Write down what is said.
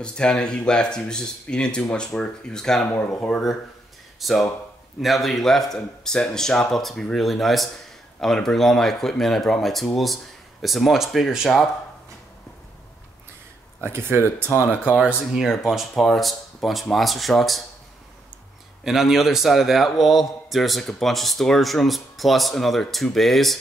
Was a tenant, he left. He didn't do much work. He was kind of more of a hoarder. So now that he left, I'm setting the shop up to be really nice. I'm going to bring all my equipment. I brought my tools. It's a much bigger shop. I can fit a ton of cars in here, a bunch of parts, a bunch of monster trucks. And on the other side of that wall, there's like a bunch of storage rooms plus another 2 bays.